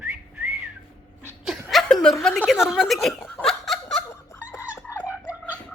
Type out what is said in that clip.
നിർബന്ധിക്ക് നിർബന്ധിക്ക്.